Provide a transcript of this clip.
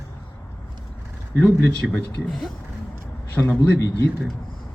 Люблячі батьки, шанобливі діти.